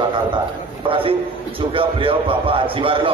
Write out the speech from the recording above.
Surakarta. Terima kasih juga beliau Bapak Haji Warno.